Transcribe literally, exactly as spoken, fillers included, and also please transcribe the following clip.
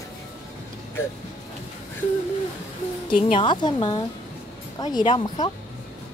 Chuyện nhỏ thôi mà, có gì đâu mà khóc.